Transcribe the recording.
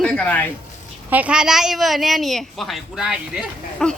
ได้กระไร ให้ค่าได้อีเวอร์แน่นี่ บ่ให้กูได้อีกเด้